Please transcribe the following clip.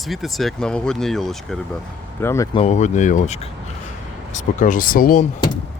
Світиться, як новогодня ёлочка, ребят. Прям як новогодня ёлочка. Зараз покажу салон.